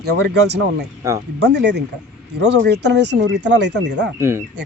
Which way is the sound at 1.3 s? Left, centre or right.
Right.